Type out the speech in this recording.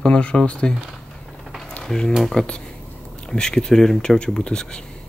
Panašaus, tai žinau, kad biškį turi rimčiau čia būt viskas.